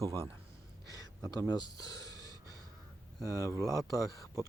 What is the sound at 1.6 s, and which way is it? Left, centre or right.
Speech, left.